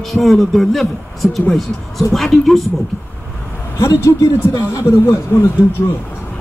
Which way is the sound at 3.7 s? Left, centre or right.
Left.